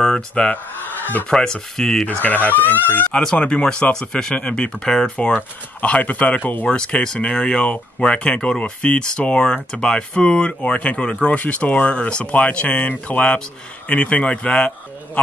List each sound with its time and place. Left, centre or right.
0.4 s speech: centre
2.0 s speech: left
3.3 s speech: left
6.8 s speech: centre